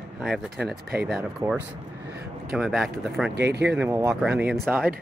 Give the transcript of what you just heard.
I have the tenants pay that, of course. Coming back to the front gate here, and then we'll walk around the inside.